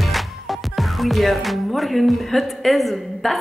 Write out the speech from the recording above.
Goedemorgen, het is best